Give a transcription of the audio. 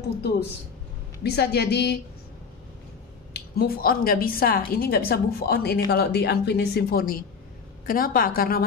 Putus. Bisa jadi move on nggak bisa. Ini nggak bisa move on ini kalau di Unfinished Symphony. Kenapa? Karena